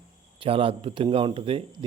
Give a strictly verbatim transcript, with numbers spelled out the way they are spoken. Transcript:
చాలా అద్భుతంగా ఉంటుంది.